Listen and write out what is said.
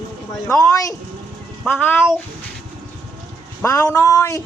Noy! Mahaw! Mahaw, Noy!